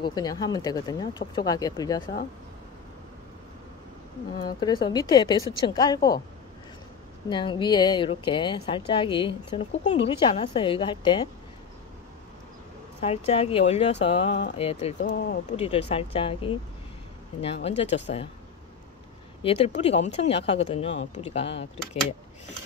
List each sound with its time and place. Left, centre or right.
0.0 s speech: centre
4.4 s speech: centre
7.2 s speech: centre
13.0 s speech: centre
17.6 s speech: left
19.4 s speech: centre